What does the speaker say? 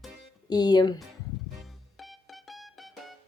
І.